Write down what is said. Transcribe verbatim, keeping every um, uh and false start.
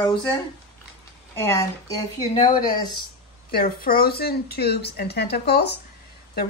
Frozen, and if you notice, they're frozen tubes and tentacles. The